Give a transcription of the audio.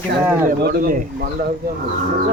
বদলে।